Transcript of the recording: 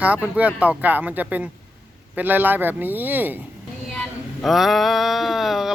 ครับเพื่อนๆเต่ากะมันจะเป็นลายๆแบบนี้ เนียน